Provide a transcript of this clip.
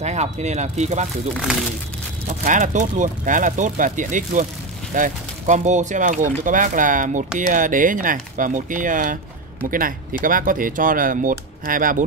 Thái học, cho nên là khi các bác sử dụng thì nó khá là tốt luôn, khá là tốt và tiện ích luôn. Đây, combo sẽ bao gồm cho các bác là một cái đế như này và một cái này, thì các bác có thể cho là 1 2 3 4.